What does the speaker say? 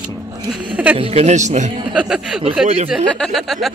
Конечно. Выходим.